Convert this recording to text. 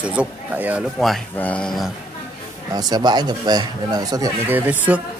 Sử dụng tại nước ngoài và xe bãi nhập về nên là xuất hiện những cái vết xước.